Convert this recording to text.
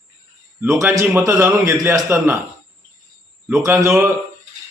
लोकांची मतं जाणून घेतली असताना लोकांजवळ.